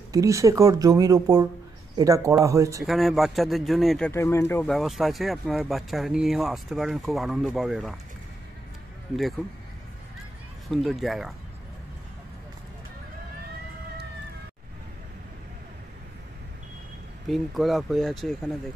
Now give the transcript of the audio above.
30 acre জমির ওপর এটা করা হয়েছে। এখানে বাচ্চাদের জন্য এন্টারটেনমেন্টও ব্যবস্থা আছে, আপনারা বাচ্চা নিয়েও আসতে পারেন, খুব আনন্দ পাবে ওরা। দেখুন সুন্দর জায়গা। পিঙ্ক গোলাপ হয়ে আছে এখানে। দেখুন।